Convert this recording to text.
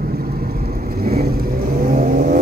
(no speech)